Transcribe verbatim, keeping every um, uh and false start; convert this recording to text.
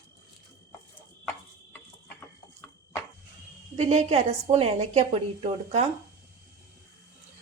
ഇതിലേക്ക് അര സ്പൂൺ ഏലക്കാപ്പൊടി ഇട്ട് കൊടുക്കാം.